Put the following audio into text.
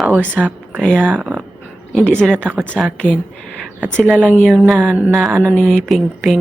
Kausap. Kaya hindi sila takot sa akin. At sila lang yung na ano ni Ping Ping.